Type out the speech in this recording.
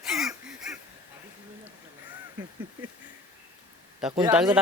टाकून टाक.